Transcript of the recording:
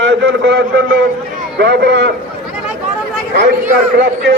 আয়োজন করার জন্য নোয়াপাড়া ফাইভ স্টার ক্লাবকে।